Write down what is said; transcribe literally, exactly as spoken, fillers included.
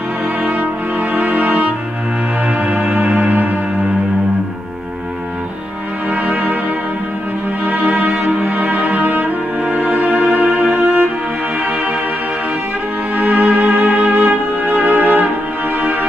(no speech)